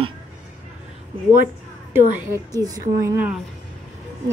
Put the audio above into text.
What the heck is going on?